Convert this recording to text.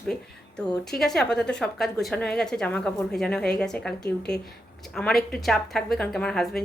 তো ঠিক আছে, আপাতত সব কাজ গোছানো হয়ে গেছে, জামা কাপড় ভেজানো হয়ে গেছে। কালকে উঠে আমার একটু চাপ থাকবে, কারণ কি আমার হাজব্যান্ড।